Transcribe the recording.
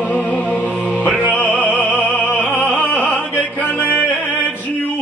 Prage ka leđu.